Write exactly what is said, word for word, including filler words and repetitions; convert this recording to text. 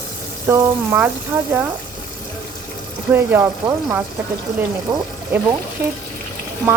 তো মাছ ভাজা হয়ে যাওয়ার পর মাছটাকে তুলে নেব এবং সেই।